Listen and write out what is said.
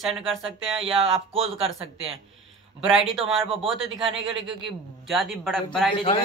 Send कर सकते हैं या आप कॉल कर सकते हैं। वैरायटी तो हमारे पास बहुत है दिखाने के लिए, क्योंकि ज़्यादा बड़ा वैरायटी।